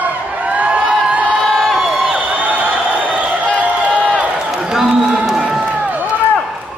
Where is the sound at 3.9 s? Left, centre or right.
Left.